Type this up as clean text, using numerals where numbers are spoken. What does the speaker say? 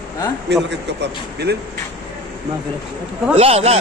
ها؟ مين ركب كفر؟ بلال؟ ما في ركب كفر؟ لا لا.